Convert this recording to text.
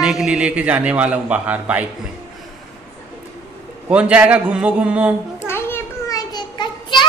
के लिए लेके जाने वाला हूँ बाहर बाइक में। कौन जाएगा घूमो घूमो?